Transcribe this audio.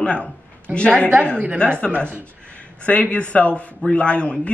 No. That's definitely the message. That's the message. Save yourself, rely on you.